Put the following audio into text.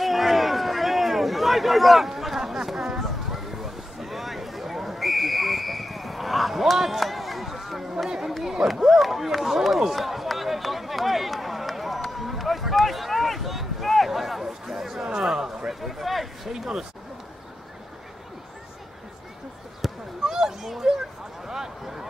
What? What happened there? Wait, what? Oh. So you got a.